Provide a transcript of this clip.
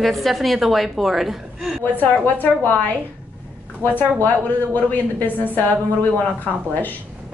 We got Stephanie at the whiteboard. What's our why? What's our what? What are we in the business of, and what do we want to accomplish?